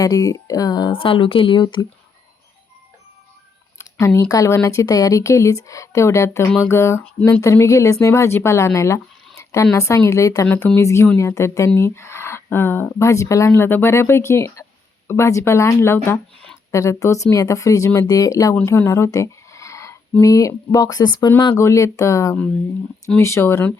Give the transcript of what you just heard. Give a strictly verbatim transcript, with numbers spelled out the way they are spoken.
तयारी चालू केली होती आणि कालवणाची तयारी केलीच. तेवढ्यात मग नंतर मी गेलेच नाही भाजीपाला आणायला. त्यांना सांगितलं येताना तुम्हीच घेऊन या, तर त्यांनी भाजीपाला आणला. तर बऱ्यापैकी भाजीपाला आणला होता, तर तोच मी आता फ्रीजमध्ये लावून ठेवणार होते. मी बॉक्सेस पण मागवलेत मिशोवरून.